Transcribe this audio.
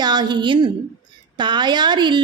யாகியின் தாயார்.